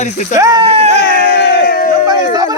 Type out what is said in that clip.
நம்ம.